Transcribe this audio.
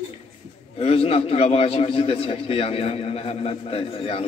Özünü atdı qabağa ki, bizi də çəkdi, yəni Məhəmməd də yəni.